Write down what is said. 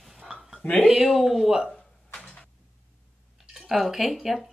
Me? Ew. Oh, okay, yep.